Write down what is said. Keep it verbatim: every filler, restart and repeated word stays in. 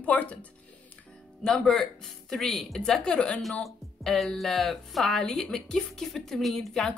Important. Number three، تذكروا انه الفعالية كيف كيف بالتمرين في عندكم.